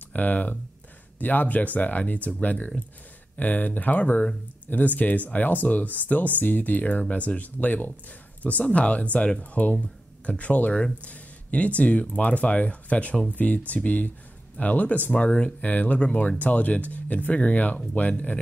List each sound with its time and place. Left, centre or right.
0.1 s speech: left